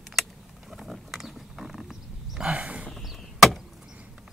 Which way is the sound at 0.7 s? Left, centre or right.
Centre.